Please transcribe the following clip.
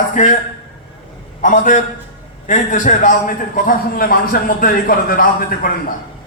আজকে আমাদের এই দেশে রাজনীতির কথা শুনলে মানুষের মধ্যে এই করে যে রাজনীতি করেন না।